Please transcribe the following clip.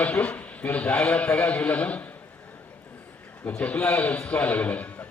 కాబట్టి మీరు జాగ్రత్తగా వీళ్ళను చెట్టులాగా పెంచుకోవాలి వీళ్ళని.